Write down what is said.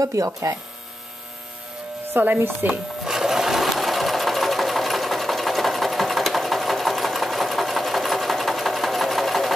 Be okay. So let me see.